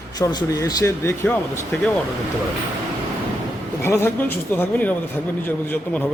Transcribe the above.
সরাসরি এসে দেখেও আমাদের থেকে অর্ডার করতে পারেন। তো ভালো থাকবেন, সুস্থ থাকবেন, নিরাপদে থাকবেন, নিজের প্রতি যত্নবান হবেন।